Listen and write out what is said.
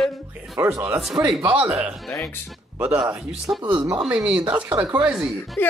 Okay, first of all, that's pretty baller. Thanks. But you slept with his mom, I mean, that's kind of crazy. Yeah,